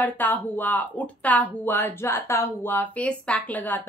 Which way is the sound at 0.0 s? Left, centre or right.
Left.